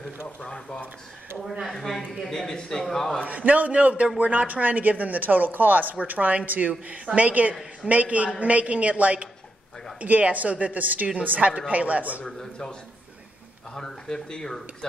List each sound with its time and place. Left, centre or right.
0.4 s speech: left
1.7 s speech: centre
2.3 s speech: centre
3.3 s a woman's voice: right
13.7 s speech: centre